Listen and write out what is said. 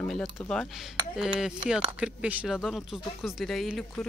Marmelatı var. Fiyat 45 liradan 39 lira 50 kuruş.